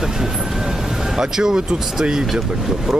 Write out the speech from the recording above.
А чё вы тут стоите тогда?